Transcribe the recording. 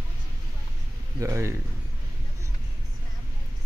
Guys.